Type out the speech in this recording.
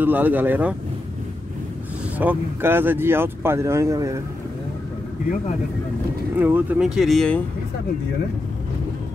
Do lado, galera, ó. Só casa de alto padrão, hein, galera. É, queria uma casa dessa também. Eu também queria, hein. Quem sabe um dia, né?